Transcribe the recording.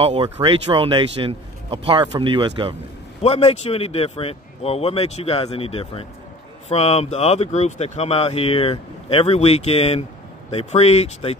Or create your own nation apart from the U.S. government. What makes you any different, or what makes you guys any different from the other groups that come out here every weekend? They preach, they